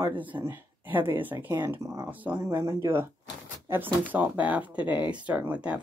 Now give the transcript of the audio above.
Hard as and heavy as I can tomorrow. So anyway, I'm going to do a Epsom salt bath today, starting with that.